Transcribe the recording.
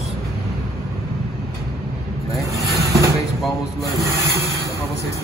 Né? 3 palmos de largura. Só para vocês.